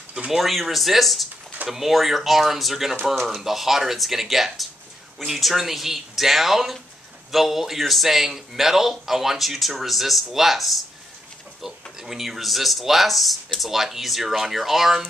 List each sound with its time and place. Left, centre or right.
0.3 s a man's voice: centre